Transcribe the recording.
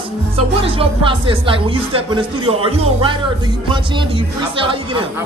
So what is your process like when you step in the studio? Are you a writer or do you punch in? Do you freestyle? How you get in?